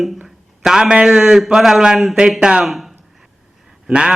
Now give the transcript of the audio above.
தமிழ் புதல்வன் திட்டம்.